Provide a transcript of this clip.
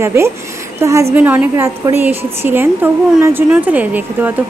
যাবে। তো হাজব্যান্ড অনেক রাত করেই এসেছিলেন, তবুও ওনার জন্য তো রেখে দেওয়া তো।